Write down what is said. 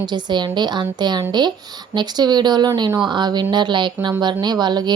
చేసేయండి, అంతే అండి. నెక్స్ట్ వీడియోలో నేను ఆ విన్నర్ లైక్ నెంబర్ని వాళ్ళు.